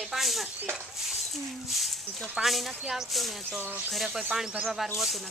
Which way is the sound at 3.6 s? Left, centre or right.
Right.